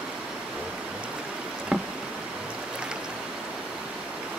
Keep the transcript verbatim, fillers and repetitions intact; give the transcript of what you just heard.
(no speech)